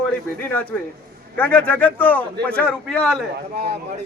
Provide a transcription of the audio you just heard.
વાળી પેઢી નાચવે, કારણ કે જગત તો 50 રૂપિયા હાલે.